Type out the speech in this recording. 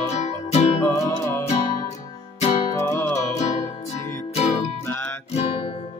Oh, oh, oh, till you come back home.